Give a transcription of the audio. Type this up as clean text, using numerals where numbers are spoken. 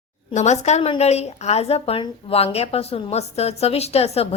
नमस्कार मंडळी, आज आपण वांग्यापासून मस्त चविष्ट असं.